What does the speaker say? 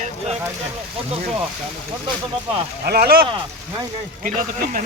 1500, 1500 બાપા. હાલો હાલો. કિલો તો.